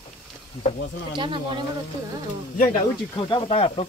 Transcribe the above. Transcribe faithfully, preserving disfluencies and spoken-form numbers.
Cháu nào ngon em mới được. Nhưng đã ước chỉ khâu cháu ta.